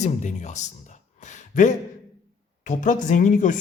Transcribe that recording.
Deniyor aslında. Ve toprak zenginlik.